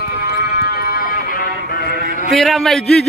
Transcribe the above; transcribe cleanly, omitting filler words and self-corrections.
Tira may gigi.